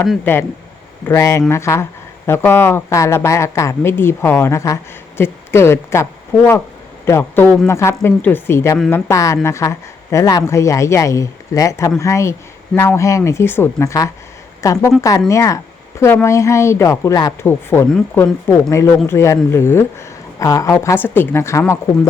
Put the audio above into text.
แดด แรงนะคะ แล้วก็การระบายอากาศไม่ดีพอนะคะ จะเกิดกับพวกดอกตูมนะคะ เป็นจุดสีดำน้ำตาลนะคะ และลามขยายใหญ่และทำให้เน่าแห้งในที่สุดนะคะ การป้องกันเนี่ยเพื่อไม่ให้ดอกกุหลาบถูกฝนควรปลูกในโรงเรือนหรือ เอาพลาสติกนะคะ มาคลุม